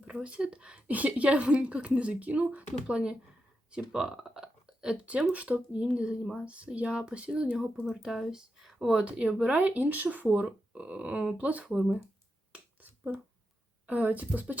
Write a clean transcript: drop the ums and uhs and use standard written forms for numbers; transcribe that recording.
Бросит. Я его никак не закину, ну, в плане, типа, эту тему, щоб їм не заниматься. Я постійно до нього повертаюсь. Вот, і обираю інші платформи. Супер. Типу, спочатку.